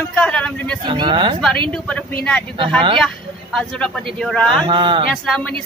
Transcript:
Langkah dalam dunia seni sebab rindu pada peminat juga hadiah Azura pada diorang yang selama ni.